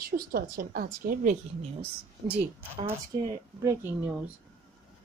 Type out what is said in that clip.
সুস্থ আছেন। আজকের ব্রেকিং নিউজ, জি আজকের ব্রেকিং নিউজ।